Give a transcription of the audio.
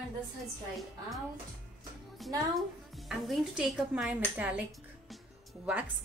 And this has dried out. Now I'm going to take up my metallic wax.